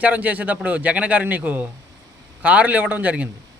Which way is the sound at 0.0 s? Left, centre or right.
Centre.